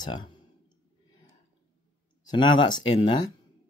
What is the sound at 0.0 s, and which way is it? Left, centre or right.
Speech, centre.